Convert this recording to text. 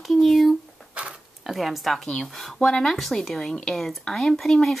You. Okay, I'm stalking you. What I'm actually doing is I am putting my